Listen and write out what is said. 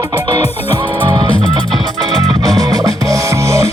(no speech)